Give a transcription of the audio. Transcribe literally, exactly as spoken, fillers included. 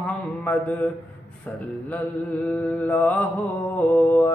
मुहम्मद सल्लल्लाहु।